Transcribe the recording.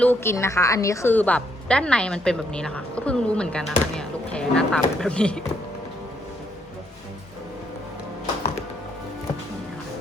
ลูกกินนะคะ อันนี้คือแบบด้านในมันเป็นแบบนี้นะคะ ก็เพิ่งรู้เหมือนกันนะคะเนี่ยลูกแพรหน้าตาเป็นแบบนี้